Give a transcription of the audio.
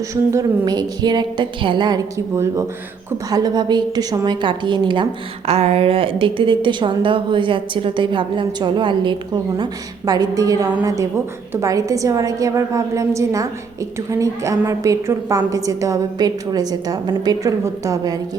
সুন্দর মেঘের একটা খেলা আর কি বলবো। খুব ভালোভাবে একটু সময় কাটিয়ে নিলাম। আর দেখতে দেখতে সন্ধ্যাও হয়ে যাচ্ছিলো, তাই ভাবলাম চলো আর লেট করবো না, বাড়ির দিকে রওনা দেবো। তো বাড়িতে যাওয়ার আগে আবার ভাবলাম যে না, একটুখানি আমার পেট্রোল পাম্পে যেতে হবে, পেট্রোলে যেতে হবে, মানে পেট্রোল ভরতে হবে আর কি।